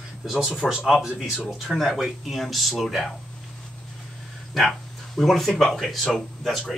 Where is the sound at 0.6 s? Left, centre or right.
Centre.